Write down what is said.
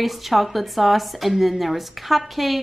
Chocolate sauce, and then there was cupcakes.